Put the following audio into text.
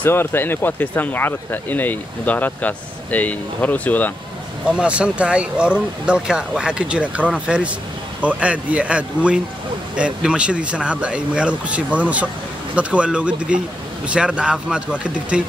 Sidoo aragtaa inay ku adkaystaan mucaaradka inay mudaaharaadkaas ay hore usii wadaan? Waa mahadsan tahay. Waa run, dalka waxaa ka jira coronavirus oo aad iyo aad u weyn, dhimashadiisana hadda ay magaalada kusii badanayso. Dadka waa looga digay, wasaaradda caafimaadka waa ka digtay.